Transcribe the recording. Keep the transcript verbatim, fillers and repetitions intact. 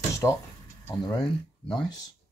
Stop on their own, nice.